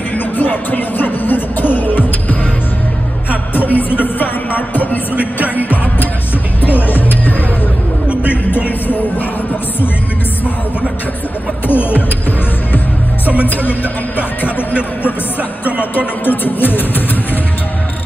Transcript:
In the work, I'm a rebel with a cause. Had problems with the fam, had problems with the gang, but I put that shit on pause. I've been gone for a while, but I saw you niggas smile when I cancelled on my tour. Someone tell them that I'm back, I don't never ever slack, grandma gonna go to war.